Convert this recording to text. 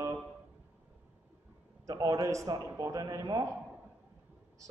The order is not important anymore.